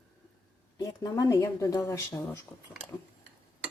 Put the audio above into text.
Як на мене, я б додала ще ложку цукру.